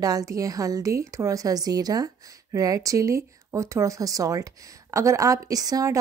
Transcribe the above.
डाल दिए हल्दी, थोड़ा सा ज़ीरा, रेड चिली और थोड़ा सा सॉल्ट। अगर आप इस तरह।